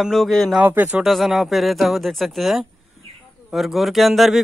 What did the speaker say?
हम लोग ये नाव पे, छोटा सा नाव पे रहता हुआ देख सकते हैं। और घर के अंदर भी।